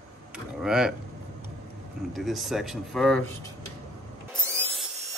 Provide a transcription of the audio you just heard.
All right, I'm gonna do this section first.